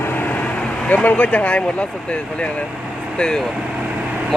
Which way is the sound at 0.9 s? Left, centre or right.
Left.